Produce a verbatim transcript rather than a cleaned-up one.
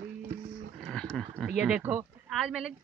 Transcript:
ये देखो, आज मैंने।